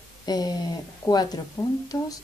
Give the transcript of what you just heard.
4 puntos.